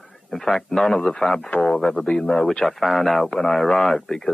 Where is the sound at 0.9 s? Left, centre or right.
Left.